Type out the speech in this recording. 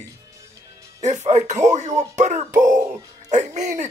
If I call you a butterball, I mean it.